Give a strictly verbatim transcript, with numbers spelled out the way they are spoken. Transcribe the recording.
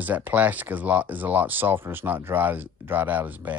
That plastic is a lot, is a lot softer. It's not dried, dried out as bad.